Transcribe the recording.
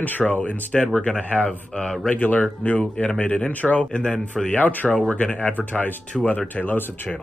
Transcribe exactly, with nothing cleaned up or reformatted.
Intro. Instead, we're gonna have a regular new animated intro, and then for the outro, we're gonna advertise two other Tailosive channels.